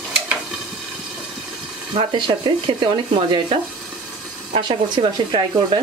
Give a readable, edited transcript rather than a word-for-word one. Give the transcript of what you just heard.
ভাতের সাথে খেতে অনেক মজা এটা। আশা করছি বাসায় ট্রাই করবেন।